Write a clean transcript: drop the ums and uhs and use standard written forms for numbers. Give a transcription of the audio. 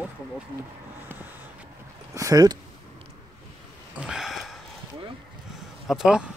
Feld. Hat er.